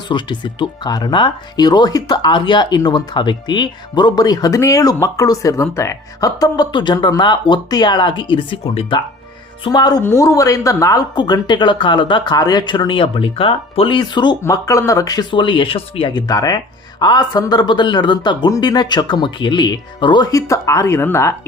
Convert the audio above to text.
ಸೃಷ್ಟಿಸಿತ್ತು. ಕಾರಣ, ಈ ರೋಹಿತ್ ಆರ್ಯ ಎನ್ನುವಂತಹ ವ್ಯಕ್ತಿ ಬರೋಬ್ಬರಿ 17 ಮಕ್ಕಳು ಸೇರಿದಂತೆ 19 ಜನರನ್ನ ಒತ್ತೆಯಾಳಾಗಿ ಇರಿಸಿಕೊಂಡಿದ್ದ. ಸುಮಾರು 3.5ರಿಂದ 4 ಗಂಟೆಗಳ ಕಾಲದ ಕಾರ್ಯಾಚರಣೆಯ ಬಳಿಕ ಪೊಲೀಸರು ಮಕ್ಕಳನ್ನ ರಕ್ಷಿಸುವಲ್ಲಿ ಯಶಸ್ವಿಯಾಗಿದ್ದಾರೆ. ಆ ಸಂದರ್ಭದಲ್ಲಿ ನಡೆದಂಥ ಗುಂಡಿನ ಚಕಮಕಿಯಲ್ಲಿ ರೋಹಿತ್ ಆರ್ಯನನ್ನ